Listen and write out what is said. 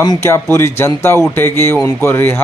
हम क्या पूरी जनता उठेगी उनको रिहा।